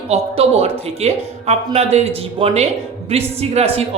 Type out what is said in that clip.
October থেকে আপনাদের জীবনে বৃশ্চিক রাশির।